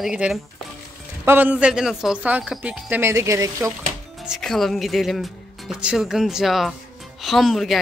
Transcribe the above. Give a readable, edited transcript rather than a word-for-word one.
Hadi gidelim. Babanız evde nasıl olsa kapıyı kilitlemeye de gerek yok. Çıkalım gidelim. Ve çılgınca hamburger.